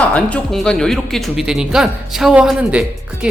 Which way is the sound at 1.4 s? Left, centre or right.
Centre.